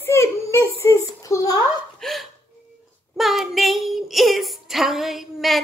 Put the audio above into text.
Said Mrs. Clock. My name is Time and